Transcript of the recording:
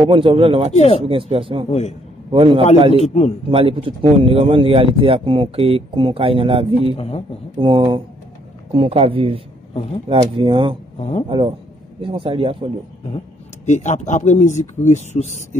Konprann sa w vle la, atis, ou gen enspirasyon. Wi. Ou pale pou tout moun. M pale pou tout moun, ou konprann reyalite a, kouman w ka ye nan lavi, kouman w ka viv lavi an. Alò, se konsa li ye, frè. E apre mizik Resous.